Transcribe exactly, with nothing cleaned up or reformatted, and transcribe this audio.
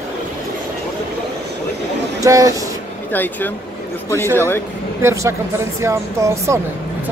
Cześć! Witajcie, już poniedziałek. Pierwsza konferencja to Sony.